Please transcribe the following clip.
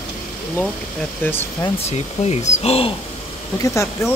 Look at this fancy place. Oh, look at that building.